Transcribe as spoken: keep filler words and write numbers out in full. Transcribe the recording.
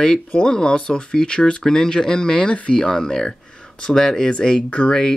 Great pull, and it also features Greninja and Manaphy on there. So that is a great